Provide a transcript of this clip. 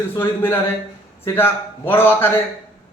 শহীদ মিনারে, সেটা বড় আকারে।